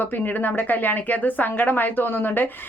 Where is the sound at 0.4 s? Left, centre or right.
Left.